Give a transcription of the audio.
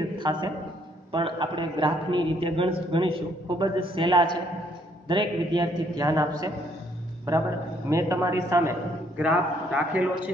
થશે, પણ આપણે ગ્રાફની રીતે ગણીશું. ખૂબ જ સહેલા છે, દરેક વિદ્યાર્થી ધ્યાન આપશે, બરાબર? મેં તમારી સામે ગ્રાફ રાખેલો છે.